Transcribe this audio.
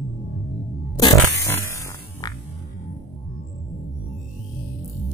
(no speech)